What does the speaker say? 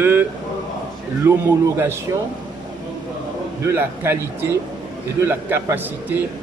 De l'homologation de la qualité et de la capacité.